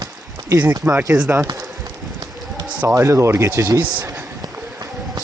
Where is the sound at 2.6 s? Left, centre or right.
Right.